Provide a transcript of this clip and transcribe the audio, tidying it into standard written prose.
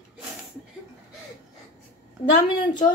Dami ng sauce.